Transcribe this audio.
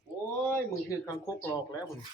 โอ้ย มึงถืกคางคกหลอกแล้วมึง